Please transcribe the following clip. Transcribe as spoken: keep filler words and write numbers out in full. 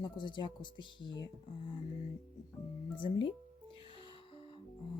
Знаку зодіаку стихії ем, землі.